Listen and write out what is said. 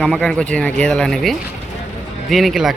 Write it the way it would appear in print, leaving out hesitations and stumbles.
అమ్మకానికి వచ్చిన గేదెలు అనేవి దీనికి.